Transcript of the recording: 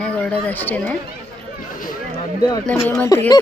ಹೊರಡೋದು ಅಷ್ಟೇ. ನಮ್ಮ ಹೇಮಂತ್ಗೆ.